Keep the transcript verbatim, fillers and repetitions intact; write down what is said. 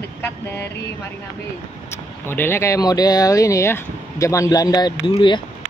Dekat dari Marina Bay. Modelnya kayak model ini ya, zaman Belanda dulu ya.